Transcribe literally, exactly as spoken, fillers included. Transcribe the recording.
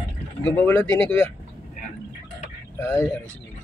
Gumawala din eh, kuya. Ay, aris.